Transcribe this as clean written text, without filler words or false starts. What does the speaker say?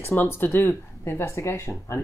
Months to do the investigation, and